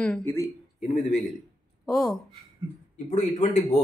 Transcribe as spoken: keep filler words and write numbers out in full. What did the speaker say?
ఇది ఎనిమిది వేలు ఇది. ఓ. ఇప్పుడు ఇటువంటి బో.